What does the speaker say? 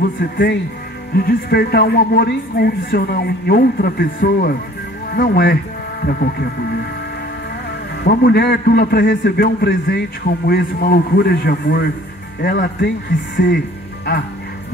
Você tem de despertar um amor incondicional em outra pessoa, não é para qualquer mulher. Uma mulher, Tula, para receber um presente como esse, uma loucura de amor, ela tem que ser a